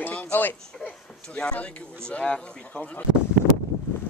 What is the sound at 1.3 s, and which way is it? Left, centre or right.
A man's voice, left.